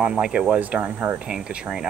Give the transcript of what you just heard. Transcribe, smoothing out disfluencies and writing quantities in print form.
Like it was during Hurricane Katrina.